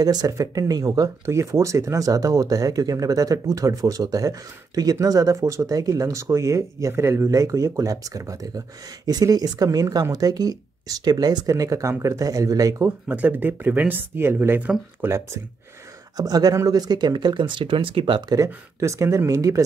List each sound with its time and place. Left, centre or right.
0.0 s speech: right
1.2 s speech: right
11.5 s speech: right
13.1 s speech: right
16.2 s speech: right
18.3 s speech: right